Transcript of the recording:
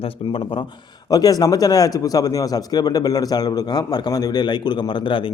தான் ஸ்பின் பண்ண போகிறோம். ஓகே, நம்ம சேனல் ஆச்சு புதுசாக பார்த்தீங்கன்னா சப்ஸ்கிரைப் பண்ணிட்டு பெல்லோட சேனல் கொடுக்காங்க. மறக்காம இந்த வீடியோ லைக் கொடுக்க மறந்துடாதீங்க.